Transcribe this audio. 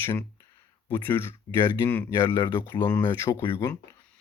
İçin bu tür gergin yerlerde kullanılmaya çok uygun.